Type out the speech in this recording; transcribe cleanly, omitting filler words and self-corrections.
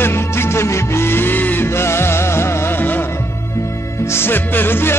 Sentí que mi vida se perdía.